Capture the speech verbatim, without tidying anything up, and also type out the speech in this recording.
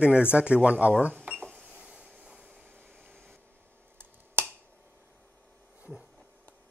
In exactly one hour.